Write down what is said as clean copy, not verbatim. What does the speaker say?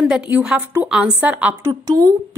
That you have to answer up to 2.